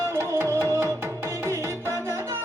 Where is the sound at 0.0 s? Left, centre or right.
Right.